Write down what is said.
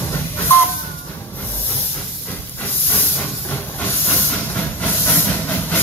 (no speech)